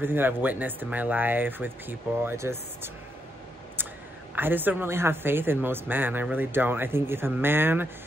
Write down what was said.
Everything that I've witnessed in my life with people, I just don't really have faith in most men. I really don't. I think if a man